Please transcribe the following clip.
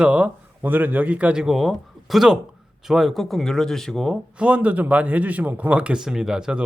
오늘은 여기까지고 구독, 좋아요 꾹꾹 눌러주시고 후원도 좀 많이 해주시면 고맙겠습니다. 저도.